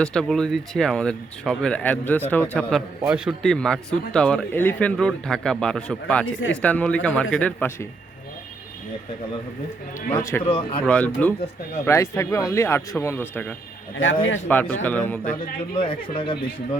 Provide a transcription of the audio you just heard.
অ্যাড্রেসটা বলে দিচ্ছি, আমাদের শপের অ্যাড্রেসটা হচ্ছে আপনার 65 Maksud tower, elephant road, Dhaka 1205, eastern Mallika মার্কেটের পাশেই। একটা কালার হবে হচ্ছে royal blue. Price থাকবে অনলি 850 টাকা, পার্পল কালারের মধ্যে। তাদের জন্য 100 টাকা বেশি।